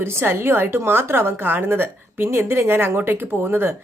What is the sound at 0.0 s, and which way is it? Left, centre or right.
Speech, right.